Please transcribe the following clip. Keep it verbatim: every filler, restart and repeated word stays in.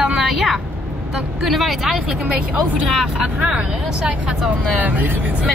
Dan, uh, ja, dan kunnen wij het eigenlijk een beetje overdragen aan haar. Hè? Zij gaat dan uh, met